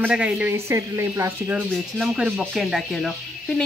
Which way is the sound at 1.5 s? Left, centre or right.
Centre.